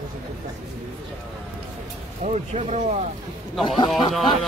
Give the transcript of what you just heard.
Oh, ci prova. No, no, no, no.